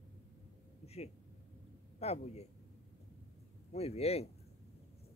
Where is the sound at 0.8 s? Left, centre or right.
Left.